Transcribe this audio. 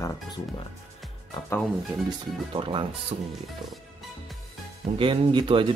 Kusuma atau mungkin distributor langsung gitu. Mungkin gitu aja.